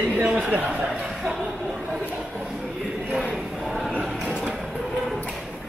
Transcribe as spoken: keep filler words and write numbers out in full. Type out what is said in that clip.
全然面白い。